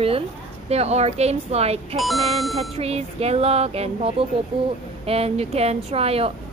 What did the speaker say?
Room. There are games like Pac-Man, Tetris, Galaga, and Bubble Bobble, and you can try.